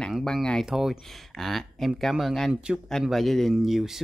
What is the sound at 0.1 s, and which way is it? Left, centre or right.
Speech, centre.